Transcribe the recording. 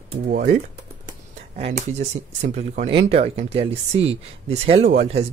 world, and if you just simply click on enter, you can clearly see this hello world has